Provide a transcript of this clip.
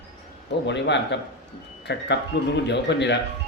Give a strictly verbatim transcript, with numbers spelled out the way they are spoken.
โอ้บริวารกับกับกับรุ่นรุ่นเดียวกับเพิ่นนี่แหละ